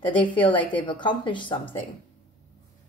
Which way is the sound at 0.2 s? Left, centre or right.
Centre.